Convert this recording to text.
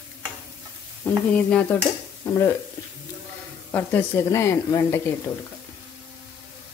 നമുക്കിനി ഇതിനകത്തോട്ട് നമ്മൾ വറുത്ത് വെച്ചേക്കുന്ന വെണ്ടയ്ക്ക ഇട്ട് കൊടുക്കാം.